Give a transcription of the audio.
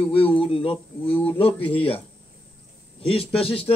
We would not be here. His persistence.